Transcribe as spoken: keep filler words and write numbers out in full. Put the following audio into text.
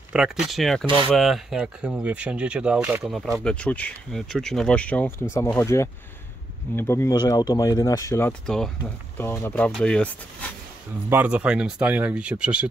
Praktycznie jak nowe, jak mówię, wsiądziecie do auta, to naprawdę czuć, czuć nowością w tym samochodzie. Pomimo że auto ma jedenaście lat, to, to naprawdę jest w bardzo fajnym stanie, jak widzicie, przeszyte.